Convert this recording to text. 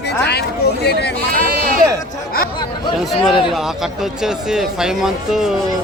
Friends, మరి ఆ కట్ట వచ్చేసి 5 మంత్.